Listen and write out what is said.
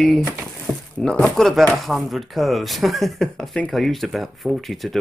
No, I've got about 100 curves. I think I used about 40 to do.